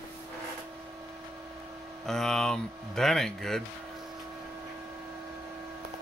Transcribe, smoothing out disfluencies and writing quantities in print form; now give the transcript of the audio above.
That ain't good.